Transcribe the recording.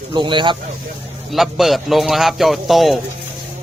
ลงเลยครับ ระเบิดลงแล้วครับ เจ้าโต้